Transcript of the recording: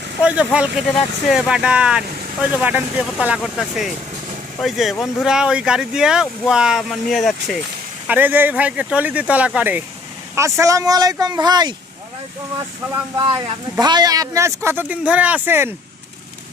ওই যে ফল কেটে রাখছে বাডান, ওই যে বাডান দিয়ে তলা করতেছে। ওই যে বন্ধুরা ওই গাড়ি দিয়ে বুয়া নিয়ে যাচ্ছে। আর এই যে এই ভাইকে টলি দিয়ে তলা করে। আসসালামু আলাইকুম ভাই। ওয়ালাইকুম আসসালাম ভাই। ভাই আপনি আজ কতদিন ধরে আছেন?